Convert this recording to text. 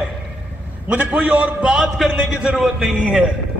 मुझे कोई और बात करने की जरूरत नहीं है।